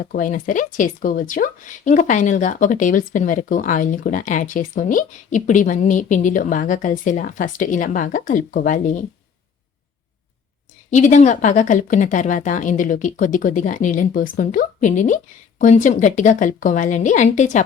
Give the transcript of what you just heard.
తక్కువైనా సరే చేసుకోవచ్చు. ఇంకా ఫైనల్గా 1 టేబుల్ స్పూన్ వరకు ఆయిల్ని కూడా యాడ్ చేసుకొని ఇప్పుడు ఇవన్నీ పిండిలో బాగా కలిసేలా ఫస్ట్ ఇలా బాగా కలుపుకోవాలి. ఈ విధంగా బాగా కలుపుకున్న తర్వాత ఇందులోకి కొద్ది కొద్దిగా నీళ్ళని పోసుకుంటూ పిండిని కొంచెం గట్టిగా కలుపుకోవాలండి. అంటే